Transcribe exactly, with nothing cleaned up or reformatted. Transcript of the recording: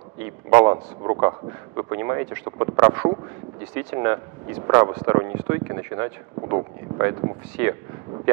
и баланс в руках, вы понимаете, что под правшу действительно из правосторонней стойки начинать удобнее. Поэтому все